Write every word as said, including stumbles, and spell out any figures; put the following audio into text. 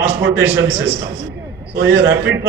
Transportation system. So ये rapid.